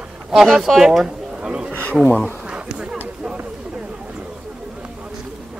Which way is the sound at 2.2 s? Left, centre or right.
Right.